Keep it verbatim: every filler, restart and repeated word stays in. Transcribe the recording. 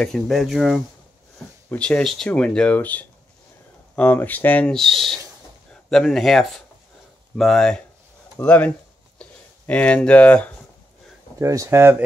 Second bedroom, which has two windows, um, extends eleven and a half by eleven, and uh, does have